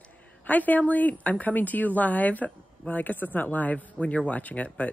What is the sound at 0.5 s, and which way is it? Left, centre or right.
A woman's voice, left.